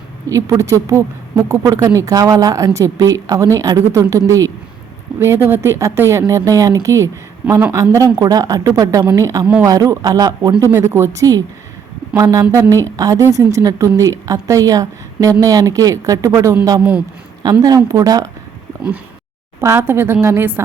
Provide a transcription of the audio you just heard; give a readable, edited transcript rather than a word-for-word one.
ఇప్పుడు చెప్పు, ముక్కు పుడక నీకు కావాలా అని చెప్పి అవని అడుగుతుంటుంది. వేదవతి అత్తయ్య నిర్ణయానికి మనం అందరం కూడా అడ్డుపడ్డామని అమ్మవారు అలా ఒంటి మీదకు వచ్చి మనందరినీ ఆదేశించినట్టుంది. అత్తయ్య నిర్ణయానికే కట్టుబడి ఉందాము, అందరం కూడా పాత విధంగానే.